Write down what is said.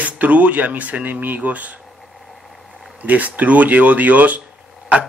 Destruye a mis enemigos. Destruye, oh Dios, a